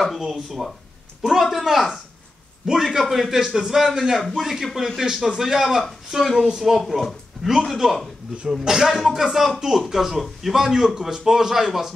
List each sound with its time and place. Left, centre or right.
0.2 s speech: centre
6.4 s speech: centre
6.7 s speech: centre
8.5 s speech: centre